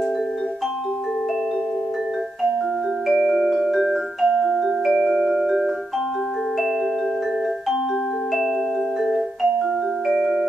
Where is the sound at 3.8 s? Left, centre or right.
Centre.